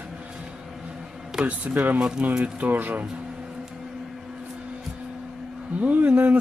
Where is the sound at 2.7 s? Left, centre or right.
Right.